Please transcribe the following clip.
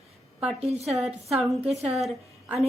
Patil sir, Salunke sir आणि.